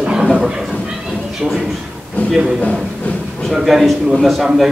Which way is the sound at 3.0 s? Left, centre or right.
Left.